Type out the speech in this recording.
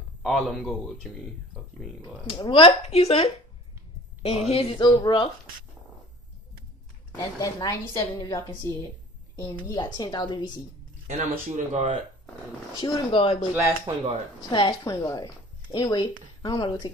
All of them gold. What you mean? Fuck you mean, boy? What you say? And his is overall. That's 97 if y'all can see it. And he got 10,000 VC. And I'm a shooting guard. Shooting guard, but slash point guard. Slash point guard. Anyway, I'm gonna go take.